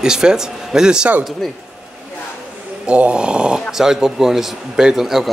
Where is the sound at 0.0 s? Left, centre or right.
Centre.